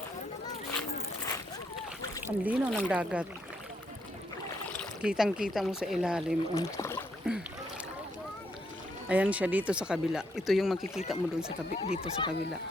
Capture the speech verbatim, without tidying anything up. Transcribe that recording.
Ang linaw ng dagat. Kitang-kita mo sa ilalim. Oh. Ayan siya dito sa kabila. Ito yung makikita mo doon sa kabi- dito sa kabila.